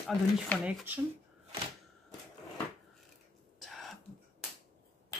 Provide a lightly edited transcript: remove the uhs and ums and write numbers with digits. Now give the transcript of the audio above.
Also nicht von Action. Da.